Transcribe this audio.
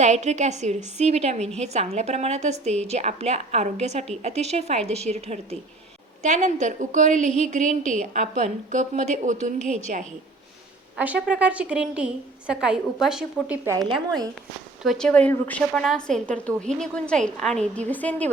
Citric acid, C vitamin हे चांगल्या प्रमाणात असते, जे आपल्या आरोग्यासाठी अतिशय फायदेशीर ठरते. त्यानंतर उकळलेली ही ग्रीन टी आपण कपमध्ये ओतून घ्यायची आहे. अशा प्रकारची ग्रीन टी सकाळी उपाशीपोटी प्यायल्यामुळे त्वचेवरील वृक्षपणा असेल तर तोही निघून जाईल आणि दिवसेंदिवस.